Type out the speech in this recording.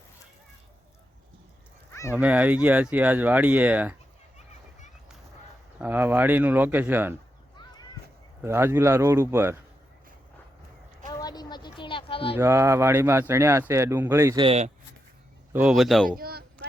અમે આવી ગયા છીએ આજ વાડીએ. આ વાડીનું લોકેશન રાજુલા રોડ ઉપર. જો આ વાડીમાં ચણ્યા છે, ડુંગળી છે, તો બતાવું.